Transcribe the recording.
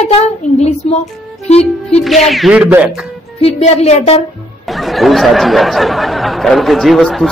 હતા ઇંગ્લિશમાં feedback. Feedback. Feedback letter. બહુ સાચી વાત છે, કારણ કે જે વસ્તુ.